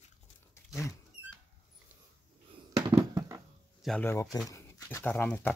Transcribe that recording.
Ven. Ya luego que esta rama está